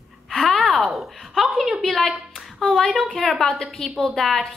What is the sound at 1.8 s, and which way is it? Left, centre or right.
A woman's voice, centre.